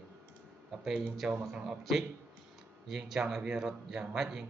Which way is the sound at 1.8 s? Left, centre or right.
Centre.